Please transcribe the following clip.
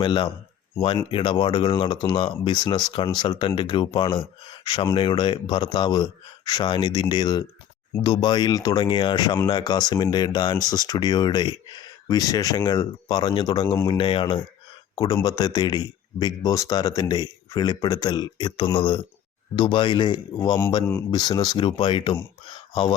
എല്ലാം വൻ ഇടപാടുകൾ നടത്തുന്ന ബിസിനസ് കൺസൾട്ടന്റ് ഗ്രൂപ്പാണ് ഷംനയുടെ ഭർത്താവ് ഷാനിദിന്റേത്. ദുബായിൽ തുടങ്ങിയ ഷംന കാസിമിന്റെ ഡാൻസ് സ്റ്റുഡിയോയുടെ വിശേഷങ്ങൾ പറഞ്ഞു തുടങ്ങും മുന്നെയാണ് കുടുംബത്തെ തേടി ബിഗ് ബോസ് താരത്തിന്റെ വെളിപ്പെടുത്തൽ എത്തുന്നത്. ദുബായിലെ വമ്പൻ ബിസിനസ് ഗ്രൂപ്പായിട്ടും അവ.